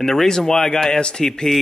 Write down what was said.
And the reason why I got STP